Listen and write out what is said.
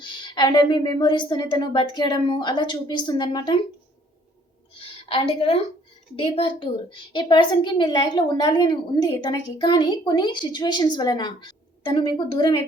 And మీ మెమొరీస్తోనే తను బతికేయడము అలా చూపిస్తుంది అనమాట. అండ్ ఇక్కడ డీపర్ టూర్, ఈ పర్సన్కి మీ లైఫ్లో ఉండాలి అని ఉంది తనకి, కానీ కొన్ని సిచ్యువేషన్స్ వలన తను మీకు దూరం.